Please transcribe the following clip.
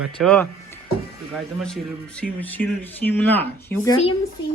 છો તો ગાઈસ, તમે શિમલા શું કે? સીમ.